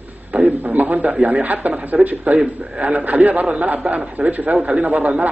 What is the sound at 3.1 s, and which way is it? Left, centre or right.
A man's voice, right.